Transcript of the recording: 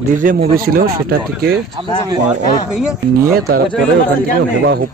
DJ movie ছিল সেটা থেকে অল্প নিয়ে তারপরে ওখান থেকে হোবা।